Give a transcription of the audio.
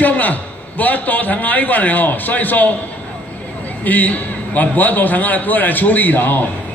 啦，无法度通啊，彼款的吼，所以说，伊嘛无法度通啊过来处理啦吼。